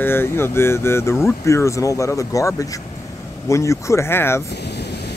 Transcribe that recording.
You know, the root beers and all that other garbage, when you could have